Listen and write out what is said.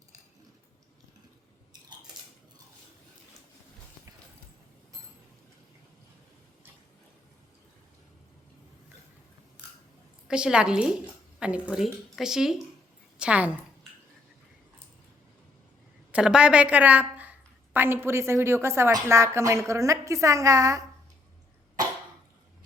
कशी लागली पाणीपुरी? कशी? छान. चला, बाय बाय करा. पाणीपुरीचा व्हिडिओ कसा वाटला कमेंट करून नक्की सांगा.